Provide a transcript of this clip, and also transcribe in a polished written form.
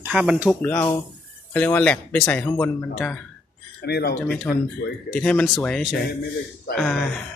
ถ้าบรรทุกหรือเอาเขาเรียกว่าแหลกไปใส่ข้างบนมันจะ อันนี้เรา จะไม่ทน สวย ติดให้มันสวยเฉย ไม่ได้ใส่ อ่า